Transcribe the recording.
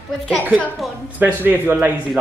With ketchup on. Especially if you're lazy.